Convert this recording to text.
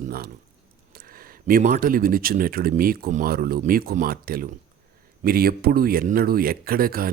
మీ మాటలు వినుచున్నటువంటి మీ కుమారులు, మీ కుమార్తెలు, మీరు ఎప్పుడు ఎన్నడూ ఎక్కడ కానీ.